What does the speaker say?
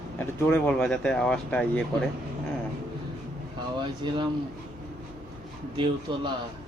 একটু জোরে বলবা যাতে আওয়াজটা ইয়ে করে। হ্যাঁ। খাওয়াইছিলাম দেউতলা।